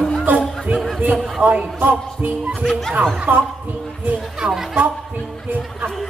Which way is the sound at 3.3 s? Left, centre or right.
Right.